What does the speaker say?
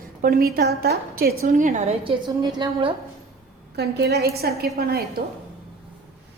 पण मी इथं आता चेचून घेणार आहे. चेचून घेतल्यामुळं कणकेला एकसारखेपणा येतो.